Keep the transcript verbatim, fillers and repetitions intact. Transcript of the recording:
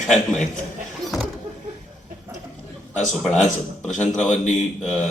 काय माहित. असो, पण आज प्रशांतरावांनी अ,